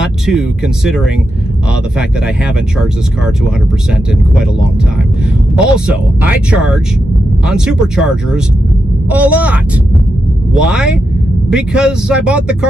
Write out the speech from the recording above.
Not too, considering the fact that I haven't charged this car to 100% in quite a long time. Also, I charge on superchargers a lot. Why? Because I bought the car.